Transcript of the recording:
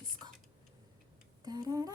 Wszystko. Tarara.